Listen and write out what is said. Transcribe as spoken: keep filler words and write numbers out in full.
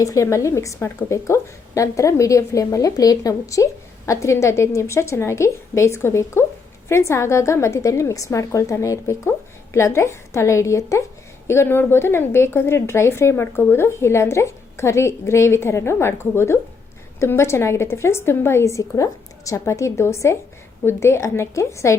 ಫ್ಲೇಮಲ್ಲಿ ಮಿಕ್ಸ್ ಮಾಡ್ಕೋಬೇಕು. ನಂತರ ಮೀಡಿಯಮ್ ಫ್ಲೇಮಲ್ಲಿ ಪ್ಲೇಟ್ನ ಮುಚ್ಚಿ ಹತ್ತರಿಂದ ಹದಿನೈದು ನಿಮಿಷ ಚೆನ್ನಾಗಿ ಬೇಯಿಸ್ಕೋಬೇಕು ಫ್ರೆಂಡ್ಸ್. ಆಗಾಗ ಮಧ್ಯದಲ್ಲಿ ಮಿಕ್ಸ್ ಮಾಡ್ಕೊಳ್ತಾನೆ ಇರಬೇಕು, ಇಲ್ಲಾಂದರೆ ತಲೆ ಹಿಡಿಯುತ್ತೆ. ಈಗ ನೋಡ್ಬೋದು, ನಮ್ಗೆ ಬೇಕು ಅಂದರೆ ಡ್ರೈ ಫ್ರೈ ಮಾಡ್ಕೋಬೋದು, ಇಲ್ಲಾಂದರೆ ಕರಿ ಗ್ರೇವಿ ಥರನೂ ಮಾಡ್ಕೋಬೋದು. ತುಂಬ ಚೆನ್ನಾಗಿರುತ್ತೆ ಫ್ರೆಂಡ್ಸ್, ತುಂಬ ಈಸಿ ಕೂಡ. ಚಪಾತಿ, ದೋಸೆ, ಮುದ್ದೆ, ಅನ್ನಕ್ಕೆ ಸೈಡ್.